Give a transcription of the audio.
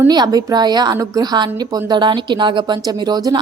అభిప్రాయ అనుగ్రహాన్ని పొందడానికి నాగపంచమి రోజున.